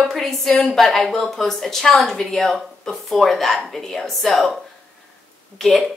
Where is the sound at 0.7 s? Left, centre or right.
Centre.